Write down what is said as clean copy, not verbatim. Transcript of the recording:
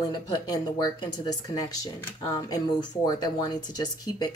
To put in the work into this connection and move forward. They're wanting to just keep it.